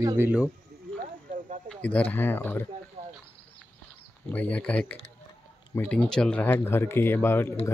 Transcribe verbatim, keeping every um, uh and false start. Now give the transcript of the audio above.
भी लोग इधर हैं और भैया का एक मीटिंग चल रहा है घर के।